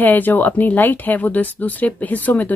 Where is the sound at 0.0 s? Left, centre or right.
Left.